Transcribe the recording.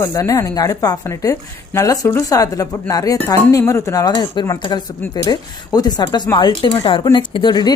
வந்தோடனே நீங்கள் அடுப்பு ஆஃப் பண்ணிட்டு நல்லா சுடு சாதத்தில் போட்டு நிறைய தண்ணி மாதிரி ஊற்றினால தான் இதுக்கு பேர் மணத்தக்காளி சூப்புன்னு பேர். ஊற்றி சாப்பிட்டா சும்மா அல்டிமேட்டாக இருக்கும். நெக்ஸ்ட் இதோட.